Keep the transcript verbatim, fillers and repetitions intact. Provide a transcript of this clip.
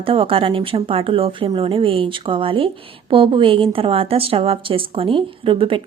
ఒక అర నిమిషం పాటు లో ఫ్లేమ్లోనే వేయించుకోవాలి. పోపు వేగిన తర్వాత స్టవ్ ఆఫ్ చేసుకొని రుబ్బి పెట్టు.